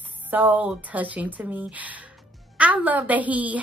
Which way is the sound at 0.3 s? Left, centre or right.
Right.